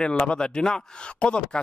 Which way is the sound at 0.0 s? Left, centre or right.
Left.